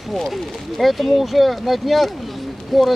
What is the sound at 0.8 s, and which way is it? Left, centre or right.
Speech, centre.